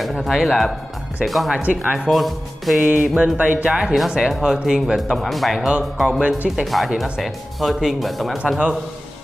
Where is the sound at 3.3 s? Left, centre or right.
Right.